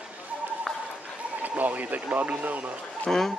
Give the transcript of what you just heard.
Dog he like dog do no no.